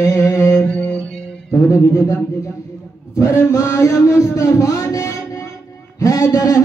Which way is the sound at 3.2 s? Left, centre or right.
Left.